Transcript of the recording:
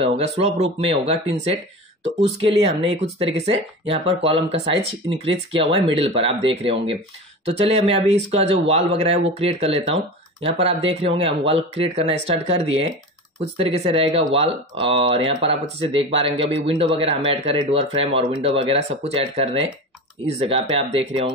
होगा, स्लोप रूप में होगा टीन सेट। तो उसके लिए हमने कुछ तरीके से यहाँ पर कॉलम का साइज इंक्रीज किया हुआ है मिडिल पर, आप देख रहे होंगे। तो चलिए मैं अभी इसका जो वॉल वगैरह है वो क्रिएट कर लेता हूँ। यहाँ पर आप देख रहे होंगे हम वॉल क्रिएट करना स्टार्ट कर दिए, कुछ तरीके से रहेगा वॉल। और यहाँ पर आप अच्छे से देख पा रहे होंगे अभी विंडो वगैरह हम ऐड कर रहे हैं, डोर फ्रेम और विंडो वगैरह सब कुछ ऐड कर रहे हैं इस जगह पे, आप देख रहे होंगे।